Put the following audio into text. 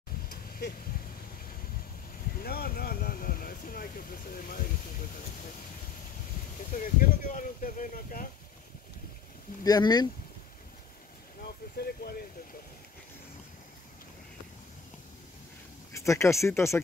No, no, no, no, no, eso no hay que ofrecerle más de 50 mil pesos. ¿Qué es lo que vale un terreno acá? 10.000. No, ofrecerle 40 entonces. Estas casitas aquí.